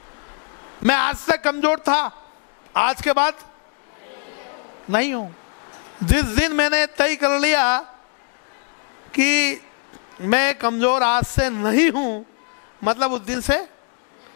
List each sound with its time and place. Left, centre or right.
0.8 s a man's voice: centre
4.4 s a sound: left
6.0 s a man's voice: centre
9.1 s a man's voice: centre